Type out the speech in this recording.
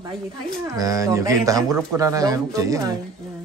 Tại vì thấy nó nhiều khi người ta không có rút cái đó, nó rút chỉ. Rồi.